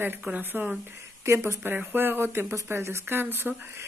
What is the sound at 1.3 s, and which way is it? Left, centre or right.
Speech, right.